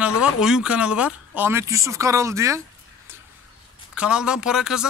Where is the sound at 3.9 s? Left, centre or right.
Centre.